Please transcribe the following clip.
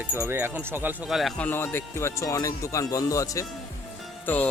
দেখতে পাবে। এখন সকাল সকাল এখনও দেখতে পাচ্ছ অনেক দোকান বন্ধ আছে। তো।